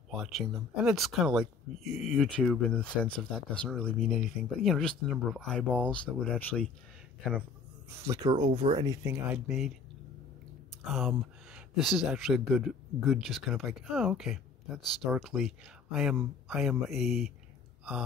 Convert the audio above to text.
Watching them. And it's kind of like YouTube in the sense of that doesn't really mean anything, but you know, just the number of eyeballs that would actually kind of flicker over anything I'd made. This is actually a good, just kind of like, oh, okay, that's starkly. I am a